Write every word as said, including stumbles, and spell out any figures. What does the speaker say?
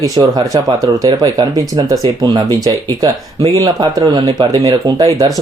కిషోర్, హర్ష పాత్రలు తెరపై కనిపించినంత సేపు నవ్వించాయి. ఇక మిగిలిన పాత్రలన్నీ పరిధి మేరకు ఉంటాయి. దర్శకుడు.